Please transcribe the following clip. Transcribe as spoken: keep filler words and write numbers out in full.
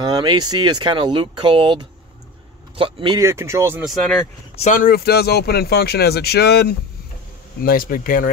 Um, A C is kinda Luke cold. Pl- media controls in the center. Sunroof does open and function as it should. Nice big panoramic.